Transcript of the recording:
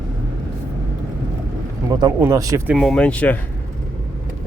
Bo tam u nas się w tym momencie.